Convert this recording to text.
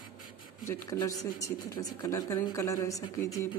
Red colour से अच्छी तरह से कलर करेंगे। कलर ऐसा कीजिए।